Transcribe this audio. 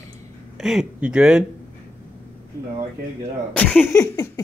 You good? No, I can't get up.